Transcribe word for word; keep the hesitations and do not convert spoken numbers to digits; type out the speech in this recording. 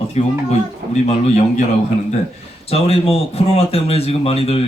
어떻게 보면 뭐 우리말로 연계라고 하는데, 자, 우리 뭐 코로나 때문에 지금 많이들.